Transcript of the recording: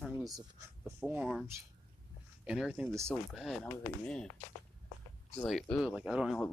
The forms and everything is so bad. I was like, man, just like, ugh, like I don't know.